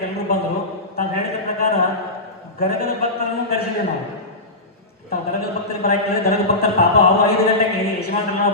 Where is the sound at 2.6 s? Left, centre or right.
Left.